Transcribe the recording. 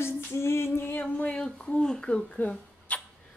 Рождения, моя куколка.